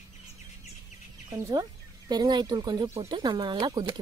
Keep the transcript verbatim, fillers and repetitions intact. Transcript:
கொஞ்சம் பெருங்காயத்தூள் கொஞ்சம் போட்டு நம்ம நல்லா கொதிக்க.